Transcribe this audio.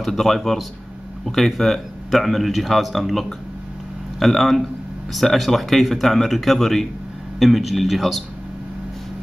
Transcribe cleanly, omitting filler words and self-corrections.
ال drivers وكيف تعمل الجهاز unlock. الآن سأشرح كيف تعمل recovery image للجهاز.